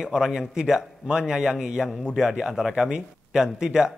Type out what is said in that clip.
Orang yang tidak menyayangi yang muda di antara kami dan tidak